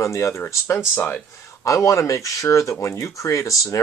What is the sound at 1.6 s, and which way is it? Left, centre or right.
Speech, left.